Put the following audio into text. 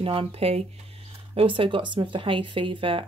99p. I also got some of the Hayfever